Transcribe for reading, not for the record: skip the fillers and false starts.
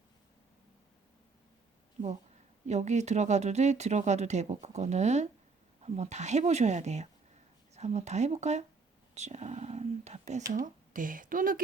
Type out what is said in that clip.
뭐 여기 들어가도 돼, 들어가도 되고 그거는 한번 다 해보셔야 돼요. 그래서 한번 다 해볼까요? 짠, 다 빼서. 네, 또.